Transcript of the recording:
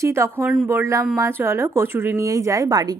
তখন বললাম মা চলো কচুরি নিয়েই যাই, বাড়ি।